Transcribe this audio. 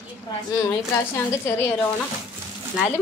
ഈ പ്രാവശ്യം ഞങ്ങൾക്ക് ചെറിയൊരു ഓണം, എന്നാലും.